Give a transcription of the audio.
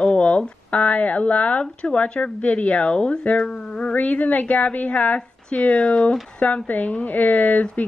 Old. I love to watch her videos. The reason that Gabby has to something is